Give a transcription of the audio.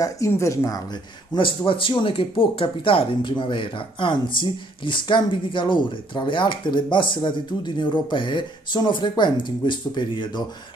Invernale, una situazione che può capitare in primavera, anzi gli scambi di calore tra le alte e le basse latitudini europee sono frequenti in questo periodo.